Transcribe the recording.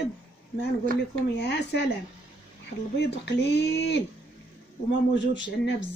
ما نقول لكم يا سلام، واحد البيض قليل وما موجودش عندنا بزاف.